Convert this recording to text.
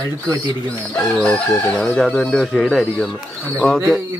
അഴുക്ക് പറ്റിയിരിക്കുന്നതാണ്. Okay okay, ഞാൻ വിചാരിച്ചു അത് എന്റെ ഷെയ്ഡായിരിക്കും. ഓക്കെ.